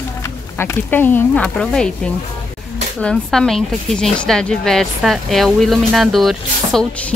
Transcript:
Aqui tem, hein? Aproveitem. Lançamento aqui, gente, da Diversa é o iluminador soltinho.